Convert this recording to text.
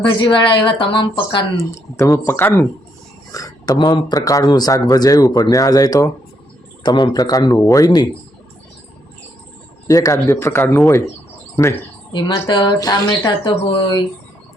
શાકભાજીવાળા એવા તમામ પ્રકારનું. તમે પ્રકારનું, તમામ પ્રકારનું શાકભાજી આવ્યું, પણ ત્યાં જાય તો તમામ પ્રકારનું હોય નહીં, એકાદ બે પ્રકારનું હોય નહીં. એમાં તો ટામેટા તો હોય.